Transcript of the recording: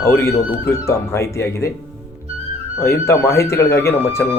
ಅವರಿಗೆ ಇದೊಂದು ಉಪಯುಕ್ತ ಮಾಹಿತಿಯಾಗಿದೆ. ಇಂಥ ಮಾಹಿತಿಗಳಿಗಾಗಿ ನಮ್ಮ ಚಾನಲ್.